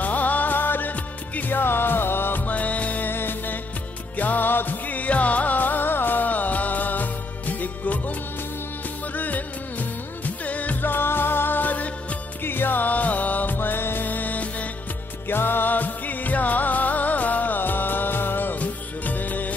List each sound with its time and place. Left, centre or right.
0.0 s music: left
9.1 s music of bollywood: left
12.4 s music: left
15.2 s music: left